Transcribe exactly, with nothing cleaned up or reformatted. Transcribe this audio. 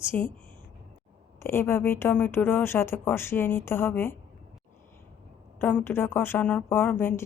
তো এভাবেই টমেটোরও সাথে কষিয়ে নিতে হবে। টমেটোটা কষানোর পর ভেন্ডি।